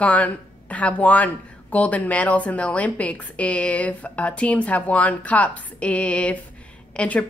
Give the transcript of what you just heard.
won golden medals in the Olympics, if teams have won cups, if